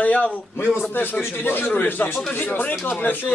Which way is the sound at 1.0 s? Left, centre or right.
Left.